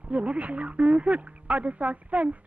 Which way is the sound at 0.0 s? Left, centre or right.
Right.